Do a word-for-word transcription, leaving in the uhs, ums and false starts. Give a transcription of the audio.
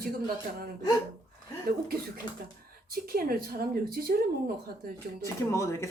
지금 나타나는 거예요. 내가 웃겨 죽겠다. 치킨을 사람들이 어찌 저리 먹노 하들 정도. 치킨 먹어도 이렇게.